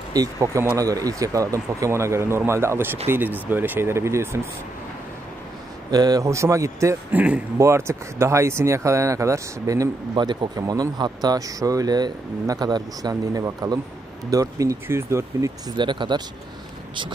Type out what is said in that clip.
İlk Pokemon'a göre, ilk yakaladığım Pokemon'a göre normalde alışık değiliz biz böyle şeylere, biliyorsunuz. Hoşuma gitti. Bu artık daha iyisini yakalayana kadar benim buddy Pokemon'um. Hatta şöyle ne kadar güçlendiğine bakalım. 4200-4300'lere kadar.